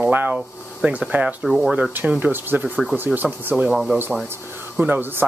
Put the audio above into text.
Allow things to pass through, or they're tuned to a specific frequency or something silly along those lines. Who knows? It's